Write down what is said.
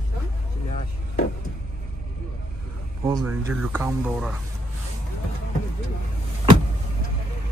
Боз инҷа люкам дорад.